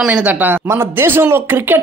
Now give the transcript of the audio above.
మన దేశంలో క్రికెట్.